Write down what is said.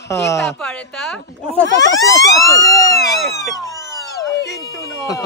কি ব্যাপার এটা? কিন্তু।